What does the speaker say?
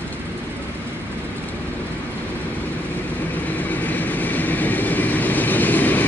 (no speech)